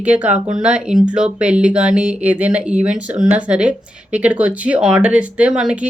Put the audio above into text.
కాకుండా ఇంట్లో పెళ్లి కానీ ఏదైనా ఈవెంట్స్ ఉన్నా సరే ఇక్కడికి వచ్చి ఆర్డర్ ఇస్తే మనకి.